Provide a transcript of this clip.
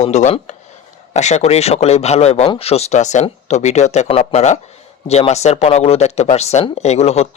বন্ধুগণ, আশা করি সকলেই ভালো এবং সুস্থ আছেন। তো ভিডিওতে এখন আপনারা যে মাছের পোনাগুলো দেখতে পাচ্ছেন এগুলো হচ্ছে।